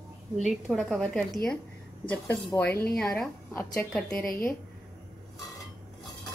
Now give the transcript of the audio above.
Lid थोड़ा cover कर दिया, जब तक बॉयल नहीं आ रहा आप चेक करते रहिए।